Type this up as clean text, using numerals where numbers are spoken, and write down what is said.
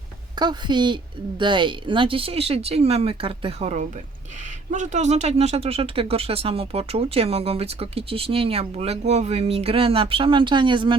Coffee Day. Na dzisiejszy dzień mamy kartę choroby. Może to oznaczać nasze troszeczkę gorsze samopoczucie, mogą być skoki ciśnienia, bóle głowy, migrena, przemęczenie, zmęczenie.